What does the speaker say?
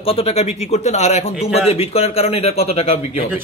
কত টাকা বিক্রি করতেন আর এখন দুম্বা দিয়ে বিট করার কারণে এটা কত টাকা বিক্রি হবে?